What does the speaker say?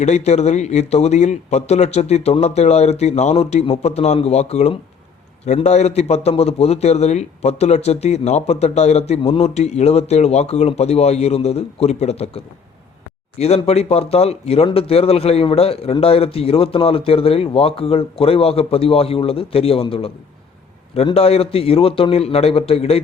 இடைத்தேர்தலில் இத்தொகுதியில் 10,97,434 வாக்குகளும், 2019 பொதுத் தேர்தலில் 10,48,377 வாக்குகளும் பதிவாகியிருந்தது குறிப்பிடத்தக்கது. இதன்படி பார்த்தால் இரண்டு தேர்தல்களையும் விட 2024 தேர்தலில் வாக்குகள் குறைவாக பதிவாகியுள்ளது தெரிய வந்துள்ளது. 2021இல் நடைபெற்ற.